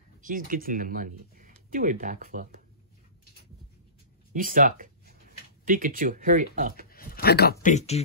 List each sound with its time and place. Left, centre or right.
0.2 s speech: right
4.3 s speech: right
6.9 s speech: left
7.6 s speech: left